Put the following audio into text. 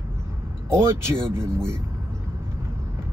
Or children with.